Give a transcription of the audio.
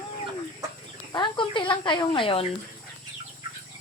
Parang konti lang kayo ngayon.